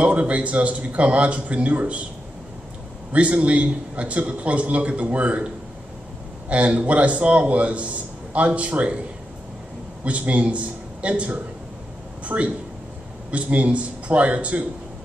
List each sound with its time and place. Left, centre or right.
0.0 s a man's voice: right
3.1 s a man's voice: right
6.5 s a man's voice: right
10.0 s a man's voice: right
12.3 s speech: right
13.3 s a man's voice: right